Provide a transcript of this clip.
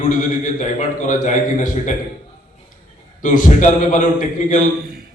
দিকে ডাইভার্ট করা যায় কিনা সেটাকে, তো সেটার ব্যাপারেও টেকনিক্যাল।